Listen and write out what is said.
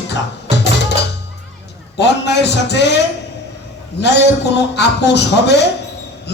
শিক্ষা। অন্যায়ের সাথে ন্যায়ের কোনো আপোষ হবে।